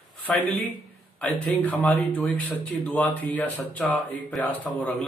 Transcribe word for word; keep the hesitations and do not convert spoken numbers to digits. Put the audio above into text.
Finally I think हमारी जो एक सच्ची दुआ थी या सच्चा एक प्रयास था वो रंग।